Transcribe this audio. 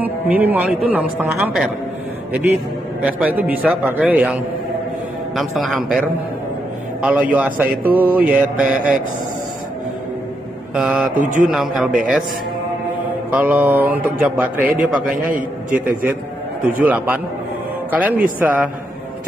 Minimal itu 6,5 ampere. Jadi Vespa itu bisa pakai yang 6,5 ampere. Kalau Yuasa itu YTX 76 LBS. Kalau untuk jam baterai dia pakainya JTZ 78. Kalian bisa cek.